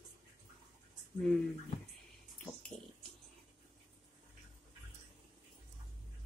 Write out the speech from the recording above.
Okay.